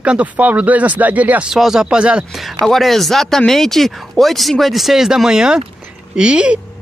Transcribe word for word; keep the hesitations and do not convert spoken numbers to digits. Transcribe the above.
Canto Fávolo dois na cidade de Elias Fausto, rapaziada. Agora é exatamente oito e cinquenta e seis da manhã e...